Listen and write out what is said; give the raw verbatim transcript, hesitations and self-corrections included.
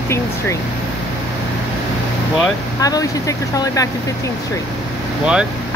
fifteenth Street. What? How about we should take the trolley back to fifteenth Street? What?